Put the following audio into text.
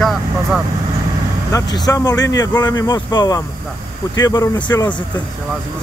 Ka pazaru. Znači samo linija Golemi most pa ovamo? Da. U Tijebaru ne silazite? Silazimo.